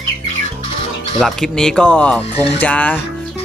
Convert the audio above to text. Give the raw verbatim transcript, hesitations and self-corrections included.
สำหรับคลิปนี้ก็คงจะ